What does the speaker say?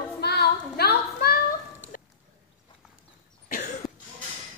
Smile. Don't smile.